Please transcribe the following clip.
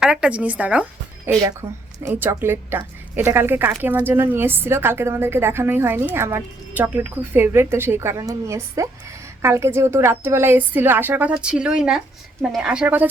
আর একটা জিনিস দাঁড়াও, এই দেখো এই চকলেটটা, এটা কালকে কাকি আমার জন্য নিয়ে এসেছিলো, কালকে তোমাদেরকে দেখানোই হয়নি। আমার চকলেট খুব ফেভারেট, তো সেই কারণে নিয়ে এসছে। কালকে যেহেতু রাত্রিবেলা এসেছিলো, আসার কথা ছিলই না, মানে আসার কথা।